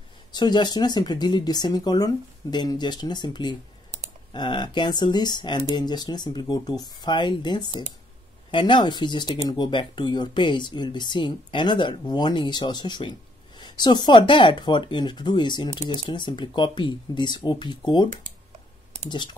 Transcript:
So just simply delete this semicolon, then just simply cancel this, and then just simply go to file, then save. And now if you just again go back to your page, you will be seeing another warning is also showing. So for that, what you need to do is you need to just simply copy this OP code, just